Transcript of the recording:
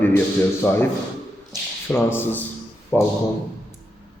Bir yapıya sahip. Fransız balkon.